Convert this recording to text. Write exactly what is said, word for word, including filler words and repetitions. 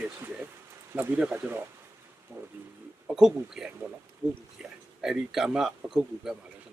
ရှိတယ်။နောက်ပြီးတဲ့ခါကျတော့ဟိုဒီပခုက္ကူခရိုင်ပေါ့နော်ပခုက္ကူခရိုင်အဲဒီကာမပခုက္ကူဘက်မှာလည်းကျွန်